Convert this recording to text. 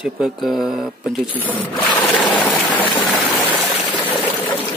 Coba ke pencuci.